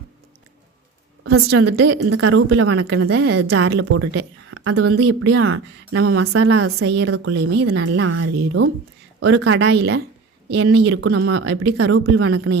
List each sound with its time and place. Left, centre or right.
1.2 s a woman's voice: right
2.0 s speech: right
2.3 s speech: right